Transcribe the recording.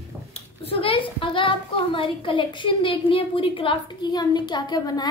So guys, अगर आपको हमारी कलेक्शन देखनी है पूरी क्राफ्ट की, हमने क्या क्या बनाया।